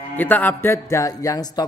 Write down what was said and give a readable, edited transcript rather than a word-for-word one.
Kita update yang stok.